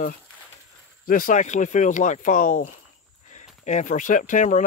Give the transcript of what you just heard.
This actually feels like fall. And for September